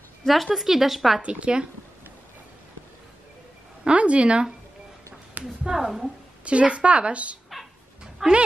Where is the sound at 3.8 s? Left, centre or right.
Right.